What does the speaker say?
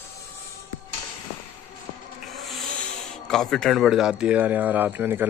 काफ़ी ठंड बढ़ जाती है यार यहाँ रात में निकल।